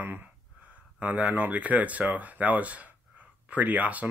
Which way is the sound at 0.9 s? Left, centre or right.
Right.